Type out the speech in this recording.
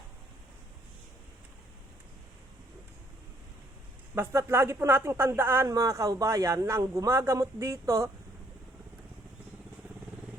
Basta't lagi po nating tandaan, mga kaubayan, na ang gumagamot dito.